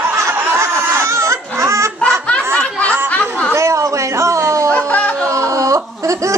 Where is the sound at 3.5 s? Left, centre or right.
Right.